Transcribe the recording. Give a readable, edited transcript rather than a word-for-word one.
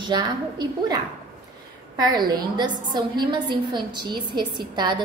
Jarro e buraco. Parlendas são rimas infantis recitadas